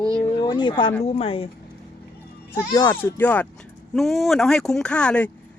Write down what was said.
อ้นี่ความรู้ใหม่ สุดยอดสุดยอด นู่นเอาให้คุ้มค่าเลย